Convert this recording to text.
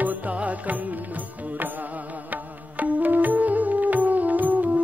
తాకమ్మకురా.